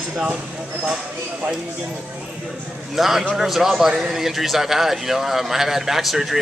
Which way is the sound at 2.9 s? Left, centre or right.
Centre.